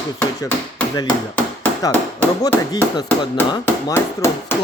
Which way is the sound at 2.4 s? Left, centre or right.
Left.